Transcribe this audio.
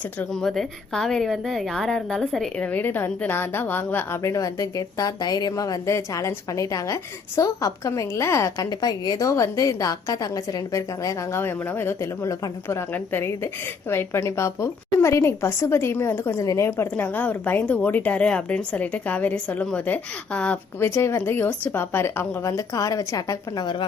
இருக்கும்போது காவேரி வந்து யாராக இருந்தாலும் சரி, இந்த வீடு நான் தான் வாங்குவேன் அப்படின்னு வந்து கெத்தா தைரியமாக வந்து சேலஞ்ச் பண்ணிட்டாங்க. ஸோ அப்கமிங்கில் கண்டிப்பாக ஏதோ வந்து இந்த அக்கா தங்கச்சி ரெண்டு பேர் இருக்காங்களே, கங்காவும் யமுனாவும் ஏதோ தெலுங்குல பண்ண போகிறாங்கன்னு தெரியுது. வெயிட் பண்ணி பார்ப்போம். அதே மாதிரி இன்னைக்கு பசுபதியுமே வந்து கொஞ்சம் நினைவுபடுத்தினாங்க. அவர் பயந்து ஓடிட்டாரு அப்படின்னு சொல்லிட்டு காவேரி சொல்லும்போது விஜய் வந்து யோசிச்சு பார்ப்பாரு, அவங்க வந்து காரை வச்சு அட்டாக் பண்ண வருவாங்க.